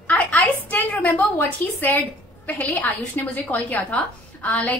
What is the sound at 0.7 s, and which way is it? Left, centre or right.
A woman's voice, left.